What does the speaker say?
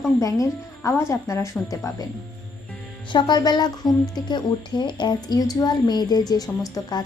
এবং ব্যাঙের আওয়াজ আপনারা শুনতে পাবেন। সকালবেলা ঘুম থেকে উঠে অ্যাজ ইউজুয়াল মেয়েদের যে সমস্ত কাজ।